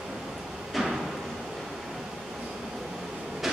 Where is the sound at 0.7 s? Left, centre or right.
Centre.